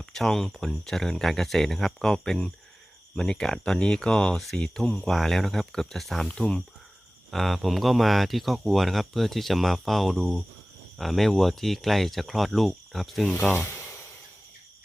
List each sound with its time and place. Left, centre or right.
0.0 s speech: centre
13.5 s speech: left